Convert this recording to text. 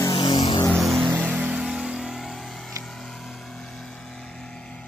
(no speech)